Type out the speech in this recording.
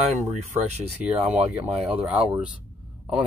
Time refreshes here. I want to get my other hours. I'm going to